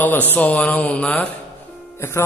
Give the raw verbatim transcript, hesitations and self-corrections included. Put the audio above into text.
Sualları alınlar. Ekran.